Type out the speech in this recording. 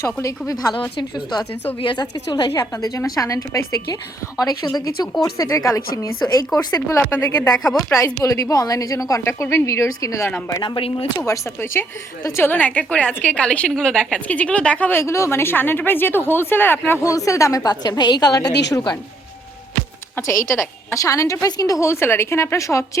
সকলেই খুবই ভালো আছেন, সুস্থ আছেন। সো ভিউয়ার্স, আজকে চলে আসি আপনাদের জন্য শান এন্টারপ্রাইজ থেকে অনেক সুন্দর কিছু কোর্স সেটের কালেকশন নিয়ে। সো এই কোর্স সেটগুলো আপনাদেরকে দেখাবো, প্রাইস বলে দিব। অনলাইনের জন্য কন্ট্যাক্ট করবেন, ভিডিওর স্ক্রিনে দেওয়া number number imo রয়েছে, হোয়াটসঅ্যাপ রয়েছে। তো চলুন এক এক করে আজকে কালেকশনগুলো দেখাচ্ছি। যেগুলো দেখাবো এগুলো মানে শান এন্টারপ্রাইজ যেহেতু হোলসেলার, আপনারা হোলসেল দামে পাচ্ছেন। ভাই, এই কালারটা দিয়ে শুরু করেন। আচ্ছা, এইটা দেখ, শান এন্টারপ্রাইজ কিন্তু হোলসেলার, এখানে আপনার সবচেয়ে